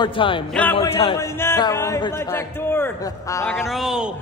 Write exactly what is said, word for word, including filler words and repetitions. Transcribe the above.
More time, one more time. One more time. Tour. Rock and roll.